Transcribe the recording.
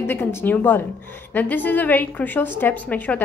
The continue button. Now this is a very crucial steps. Make sure that